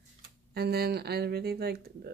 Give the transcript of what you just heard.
And then I really liked